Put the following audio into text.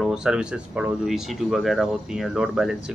Services पढ़ो जो EC2 वगैरह होती हैं, लोड बैलेंसिंग।